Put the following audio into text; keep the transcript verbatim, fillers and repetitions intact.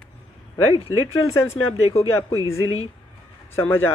Right. Literal sense में आप देखोगे आपको इजीली समझ आ।